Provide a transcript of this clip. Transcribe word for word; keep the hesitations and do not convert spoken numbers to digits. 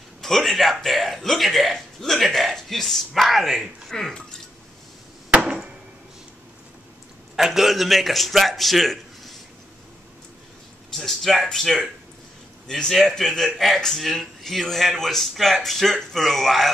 Put it up there. Look at that. Look at that. He's smiling. Mm. I'm going to make a striped shirt. It's a striped shirt. It's after the accident, he had a striped shirt for a while.